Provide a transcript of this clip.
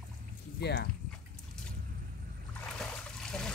কিতা?